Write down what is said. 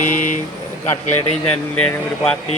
ഈ കട്ടിളയുടെയും ജനലിന്റെയും ഒരു പാർട്ടി.